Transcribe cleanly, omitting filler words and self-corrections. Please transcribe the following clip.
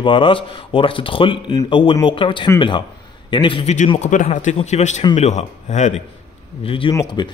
وراح تدخل أول موقع وتحملها. يعني في الفيديو المقبل راح نعطيكم كيفاش تحملوها هذه الفيديو المقبل.